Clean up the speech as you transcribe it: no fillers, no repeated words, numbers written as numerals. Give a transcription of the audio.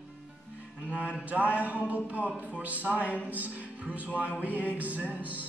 And I'd die a humble poet before science proves why we exist.